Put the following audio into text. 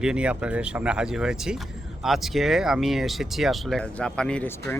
Video নিয়ে আপনাদের সামনে হাজির হয়েছি। আজকে আমি এসেছি আসলে জাপানি রেস্টুরেন্ট।